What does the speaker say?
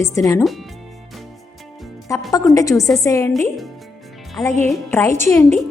చూపిస్తున్నాను. తప్పకుండా చూసేసేయండి, అలాగే ట్రై చేయండి.